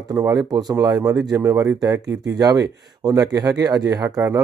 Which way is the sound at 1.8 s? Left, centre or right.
Right.